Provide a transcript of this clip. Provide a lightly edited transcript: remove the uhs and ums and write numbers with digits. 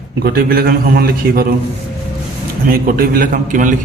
গোটেইবিলাক আমি সমান লিখিব পাৰোঁ। আমি গোটেইবিলাক আমি কিমান লিখিব?